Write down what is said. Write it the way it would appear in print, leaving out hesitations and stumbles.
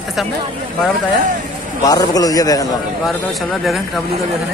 सामने 12 बताया, 12 रुपये किलो दिया बैगन। 12 रुपये चल रहा है बैगन, काबुली का बैगन है।